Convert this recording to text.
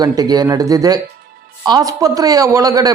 ಗಂಟೆಗೆ ನಡೆದಿದೆ. ಆಸ್ಪತ್ರೆಯ ಒಳಗಡೆ.